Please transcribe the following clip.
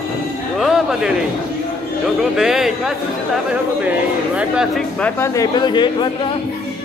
Ô, Vanderlei. Jogou bem, quase precisava, mas jogou bem. Vai pra Ney, pelo jeito, vai pra...